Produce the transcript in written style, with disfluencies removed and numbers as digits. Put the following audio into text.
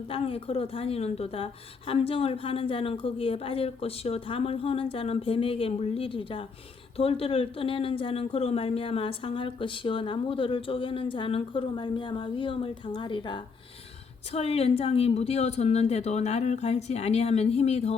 땅에 걸어 다니는도다. 함정을 파는 자는 거기에 빠질 것이요 담을 허는 자는 뱀에게 물리리라. 돌들을 떠내는 자는 그로 말미암아 상할 것이요 나무들을 쪼개는 자는 그로 말미암아 위험을 당하리라. 철 연장이 무디어졌는데도 날을 갈지 아니하면 힘이 더.